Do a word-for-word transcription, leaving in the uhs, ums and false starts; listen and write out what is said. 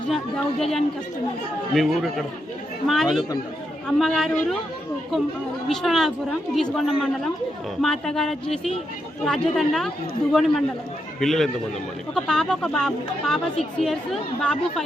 దౌర్జన్యానికి వస్తున్నారు. మీ ఊరు ఎక్కడ? మాది అమ్మగారు ఊరు కొం- విశ్వనాథపురం, గీసుగొండ మండలం. మా అత్తగారు వచ్చేసి రాజతండ, దుగోని మండలం. పిల్లలు ఎంతమంది అమ్మా నీకు? ఒక పాప, ఒక బాబు. పాప సిక్స్ ఇయర్స్, బాబు ఫైవ్.